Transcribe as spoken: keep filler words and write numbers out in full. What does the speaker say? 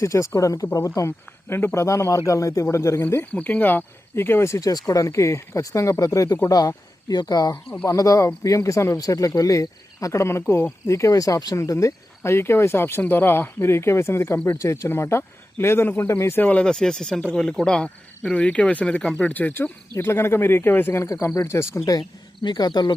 చేసుకోవడానికి ప్రభుత్వం రెండు ప్రధాన మార్గాలను అయితే ఇవ్వడం జరిగింది. ముఖ్యంగా ఈకేవైసీ చేసుకోవడానికి ఖచ్చితంగా ప్రతి రైతు కూడా ఈ యొక్క అన్నద పిఎం కిసాన్ వెబ్సైట్లోకి వెళ్ళి అక్కడ మనకు ఈకేవైసీ ఆప్షన్ ఉంటుంది. ఆ ఈకేవైసీ ఆప్షన్ ద్వారా మీరు ఈకేవైసీ అనేది కంప్లీట్ చేయొచ్చు అనమాట. లేదనుకుంటే మీ సేవ లేదా సిఎస్సి సెంటర్కి వెళ్ళి కూడా మీరు ఈకేవైసీ అనేది కంప్లీట్ చేయొచ్చు. ఇట్లా కనుక మీరు ఈకేవైసీ కనుక కంప్లీట్ చేసుకుంటే మీ ఖాతాల్లో.